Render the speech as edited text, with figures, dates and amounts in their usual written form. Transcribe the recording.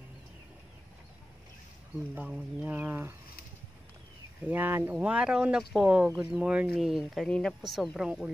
Ang bango niya. Ayan, umaraw na po. Good morning. Kanina po sobrang ulan.